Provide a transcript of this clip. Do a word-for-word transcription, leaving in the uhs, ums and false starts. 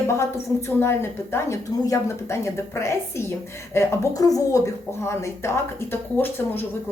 Багатофункціональне питання, тому я б на питання депресії е, або кровообіг поганий, так, і також це може викликати.